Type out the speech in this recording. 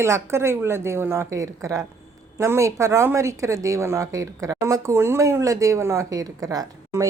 அக்கறை உள்ள தேவனாக இருக்கிறார். நம்மை பராமரிக்கிற தேவனாக இருக்கிறார். நமக்கு உண்மையுள்ள தேவனாக இருக்கிறார். நம்மை